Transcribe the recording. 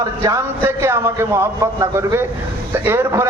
জান থেকে আমাকে মহব্বত না করবে, এরপরে।